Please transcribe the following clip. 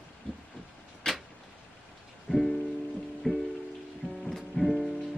(no speech)